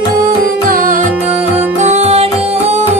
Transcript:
অনুগত করো।